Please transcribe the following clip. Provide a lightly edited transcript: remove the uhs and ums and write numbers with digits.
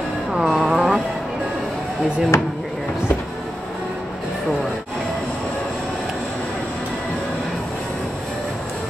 Aww. Let me zoom in on your ears. Before.